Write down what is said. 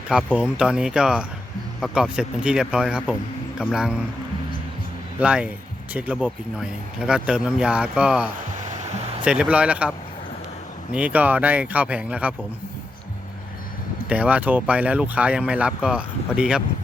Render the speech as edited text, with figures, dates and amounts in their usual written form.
ครับผมตอนนี้ก็ประกอบเสร็จเป็นที่เรียบร้อยครับผมกำลัง ไล่เช็คระบบอีกหน่อยนึงแล้วก็เติมน้ำยาก็ เสร็จเรียบร้อยแล้วครับ นี้ก็ได้เข้าแผงแล้วครับผม แต่ว่าโทรไปแล้วลูกค้ายังไม่รับก็พอดีครับ